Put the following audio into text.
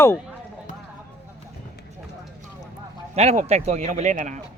งั้นถ้าผมแต่งตัวอย่างนี้ต้องไปเล่นนะนะ